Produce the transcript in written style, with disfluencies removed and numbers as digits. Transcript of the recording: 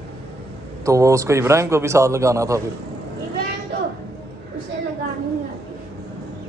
तो वो उसको इब्राहिम को भी साथ लगाना था फिर। इब्राहिम तो उसे लगानी नहीं आती।